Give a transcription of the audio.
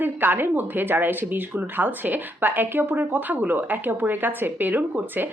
কানের মধ্যে যারা এসে বিষগুলো ঢালছে বা একে অপরের কথাগুলো একে অপরের কাছে প্রেরণ করছে।